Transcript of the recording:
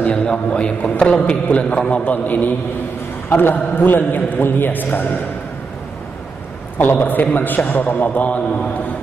Terlebih bulan Ramadan ini adalah bulan yang mulia sekali. Allah berfirman, "Syahrul Ramadan.